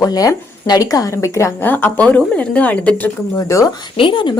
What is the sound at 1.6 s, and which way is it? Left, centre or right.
Speech, left.